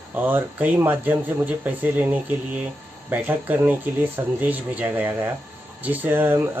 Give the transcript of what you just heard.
और कई माध्यम से मुझे पैसे लेने के लिए, बैठक करने के लिए संदेश भेजा गया, जिस।